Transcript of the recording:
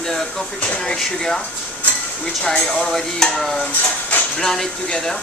The confectionery sugar, which I already blended together.